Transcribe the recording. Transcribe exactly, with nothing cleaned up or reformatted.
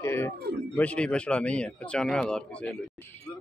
कि बछड़ी बछड़ा नहीं है। पचानवे हज़ार की सेल हुई।